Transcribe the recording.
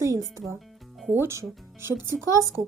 Дитинства. Хочу, щоб цю казку